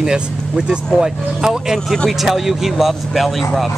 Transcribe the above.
With this boy. Oh, and did we tell you he loves belly rubs?